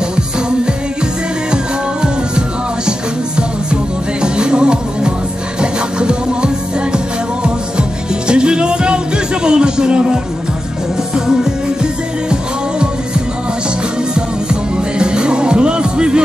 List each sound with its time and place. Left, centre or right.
1.5 s music: right
4.2 s music: right
8.3 s music: right
14.1 s music: right